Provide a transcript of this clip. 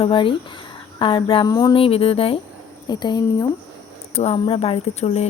সবারই, আর ব্রাহ্মণই বেঁধে দেয়, এটাই নিয়ম। তো আমরা বাড়িতে চলে।